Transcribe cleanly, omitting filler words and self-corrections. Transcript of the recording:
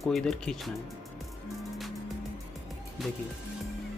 को इधर खींचना है। देखिए।